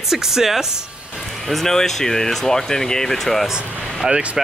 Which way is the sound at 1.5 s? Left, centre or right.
Centre.